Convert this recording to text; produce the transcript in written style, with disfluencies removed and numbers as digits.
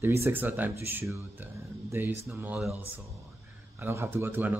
There is extra time to shoot and there is no models, or I don't have to go to another.